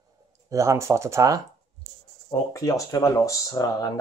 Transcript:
I handfatet här. Och jag skruvar loss rören.